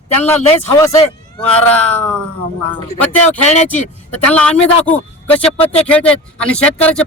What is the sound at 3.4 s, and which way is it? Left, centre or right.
Speech, left.